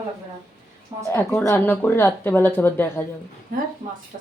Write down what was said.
এখন রান্না করে রাত্রেবেলা আবার দেখা যাবে। হ্যাঁ।